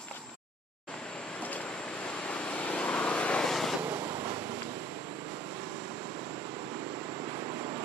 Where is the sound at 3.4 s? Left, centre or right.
Centre.